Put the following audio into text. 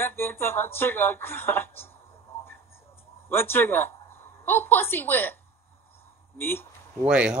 That bitch my trigger crush. What trigger? Who pussy whip? Me. Wait.